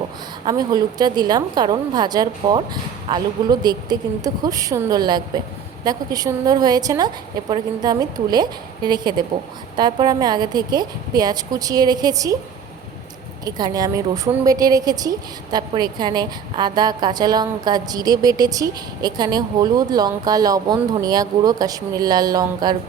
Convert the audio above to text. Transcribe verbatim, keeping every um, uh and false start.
আমি হলুদটা দিলাম কারণ ভাজার পর আলুগুলো দেখতে কিন্তু খুব সুন্দর লাগবে। দেখো কি সুন্দর হয়েছে না? এরপরে কিন্তু আমি তুলে রেখে দেব। তারপর আমি আগে থেকে পেঁয়াজ কুচিয়ে রেখেছি, এখানে আমি রসুন বেটে রেখেছি, তারপর এখানে আদা, কাঁচা লঙ্কা, জিরে বেটেছি, এখানে হলুদ, লঙ্কা, লবণ, ধনিয়া গুঁড়ো, কাশ্মীরি লাল লঙ্কার।